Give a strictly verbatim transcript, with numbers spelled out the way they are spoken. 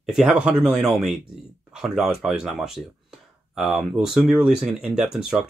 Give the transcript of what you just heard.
If you have a hundred million O M I, a hundred dollars probably is not much to you. Um, we'll soon be releasing an in-depth instruct-